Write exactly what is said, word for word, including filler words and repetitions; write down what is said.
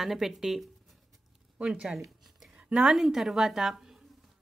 నానబెట్టి ఉంచాలి. నానిన తర్వాత.